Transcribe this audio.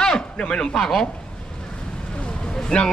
好，你买200块。两。